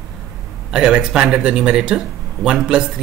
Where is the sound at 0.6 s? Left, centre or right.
Centre.